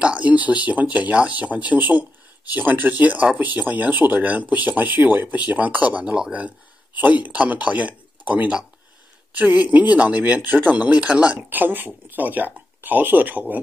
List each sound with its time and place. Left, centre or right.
0.0 s speech: centre
11.5 s speech: right